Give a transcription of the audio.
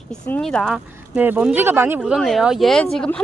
있습니다. 네, 먼지가 많이 묻었네요. 얘 지금.